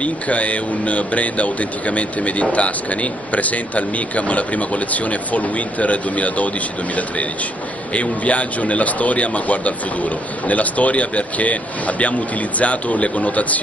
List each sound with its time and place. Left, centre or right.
0.0 s speech: left
7.9 s speech: left